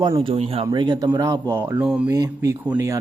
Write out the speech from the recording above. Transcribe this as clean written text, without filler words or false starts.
လုံခြုံရေးဟာ အမေရိကန်သမ္မတအပေါ် အလွန်အမင်းမှီခိုနေရ